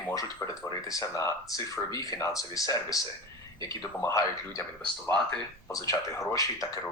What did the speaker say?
Можуть перетворитися на цифрові фінансові сервіси, які допомагають людям інвестувати, позичати гроші та керувати.